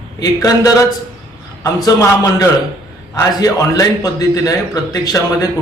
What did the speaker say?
एकंदरच आमचं महामंडळ आज हे ऑनलाईन पद्धतीने आहे, प्रत्यक्षामध्ये.